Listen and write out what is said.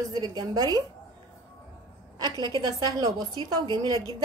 رز بالجمبري، اكله كده سهلة وبسيطة وجميلة جدا.